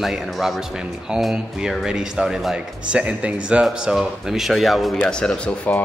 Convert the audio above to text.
Night in the Roberts family home. We already started like setting things up, so let me show y'all what we got set up so far.